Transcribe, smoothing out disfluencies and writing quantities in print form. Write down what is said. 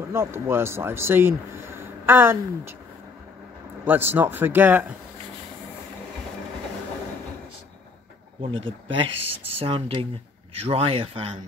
But not the worst that I've seen. And let's not forget, one of the best sounding dryer fans.